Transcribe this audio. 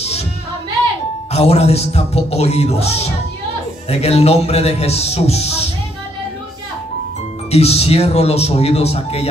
Amén. Ahora destapo oídos en el nombre de Jesús. Y cierro los oídos a aquella.